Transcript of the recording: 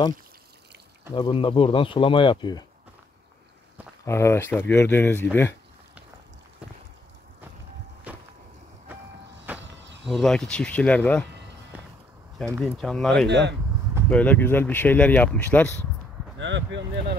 Ve bunu da buradan sulama yapıyor. Arkadaşlar gördüğünüz gibi. Buradaki çiftçiler de kendi imkanlarıyla böyle güzel bir şeyler yapmışlar. Ne yapıyorsun diye.